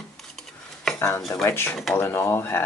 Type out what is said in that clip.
And the wedge, all in all,